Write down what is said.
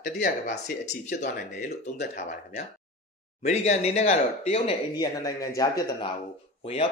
တတိယကမ္ဘာစစ်အထိဖြစ်သွားနိုင်တယ်လို့သုံးသပ်ထားပါတယ်ခင်ဗျာ။အမေရိကန်အနေနဲ့ကတော့တရုတ်နဲ့အိန္ဒိယနှစ်နိုင်ငံကြားပြဿနာကိုဝင်ရောက်